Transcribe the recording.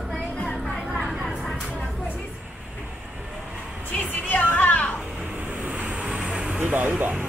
76号。有无有无？